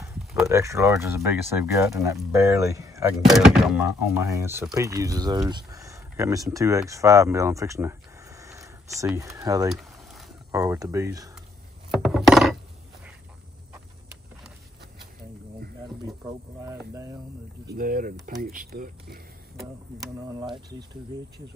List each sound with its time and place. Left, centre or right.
0.5 s speech: centre
3.3 s speech: centre
9.8 s a sound: centre
10.5 s speech: centre
11.9 s wood: centre
16.9 s speech: centre
17.6 s speech: right
20.2 s speech: centre